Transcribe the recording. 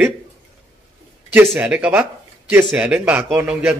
Clip chia sẻ đến các bác, chia sẻ đến bà con nông dân.